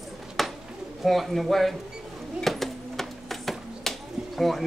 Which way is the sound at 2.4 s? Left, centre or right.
Centre.